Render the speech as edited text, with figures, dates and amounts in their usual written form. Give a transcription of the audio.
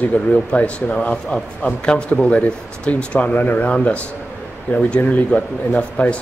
Got real pace. You know, I'm comfortable that if teams try and run around us, you know, we generally got enough pace.